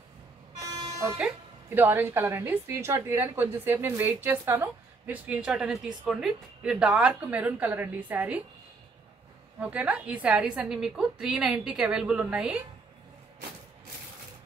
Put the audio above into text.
Okay, ఇది orange colour అండి. Screen shot తీయడానికి కొంచెం సేపు నేను వెయిట్ చేస్తాను, మీరు స్క్రీన్ షాట్ అనేది తీసుకోండి. ఇది dark maroon colour అండి ఈ శారీ. ఓకేనా? ఈ శారీస్ అన్ని మీకు 390కి అవైలబుల్ ఉన్నాయి.